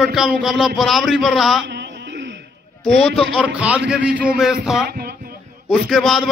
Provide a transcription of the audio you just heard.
का मुकाबला बराबरी पर रहा। पोत और खाद के बीच वो मैच था। उसके बाद।